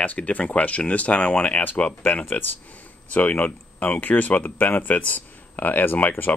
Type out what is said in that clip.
Ask a different question. This time I want to ask about benefits. So, I'm curious about the benefits as a Microsoft.